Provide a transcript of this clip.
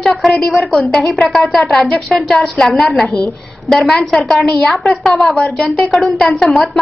खरेदीवर कोणत्याही प्रकारचा ट्रान्झॅक्शन चार्ज लागणार नाही. दरम्यान सरकारने या प्रस्तावावर जनतेकडून त्यांचं मत.